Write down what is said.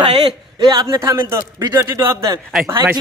ভাই, এই আপনি থামেন তো, ভিডিওটি অফ দেন। ভাই।